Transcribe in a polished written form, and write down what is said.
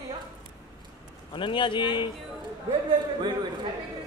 Ananya ji. Wait, wait, wait, wait.